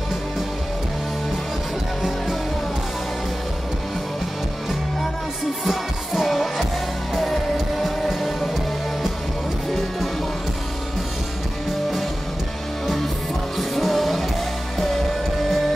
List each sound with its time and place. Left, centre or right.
2.0 s music: centre
5.7 s music: centre
7.5 s music: centre
12.8 s music: centre